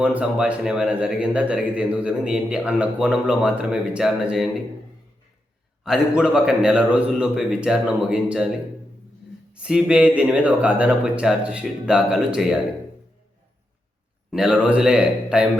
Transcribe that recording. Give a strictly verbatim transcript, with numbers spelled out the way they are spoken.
Phone సంభాషణ ఏమైనా జరిగిందా, జరిగితే ఎందుకు జరిగింది, ఏంటి అన్న కోణంలో మాత్రమే విచారణ చేయండి. అది కూడా ఒక నెల రోజుల్లోపే విచారణ ముగించాలి. సిబిఐ దీని మీద ఒక అదనపు ఛార్జ్ షీట్ దాఖలు చేయాలి. నెల రోజులే టైం.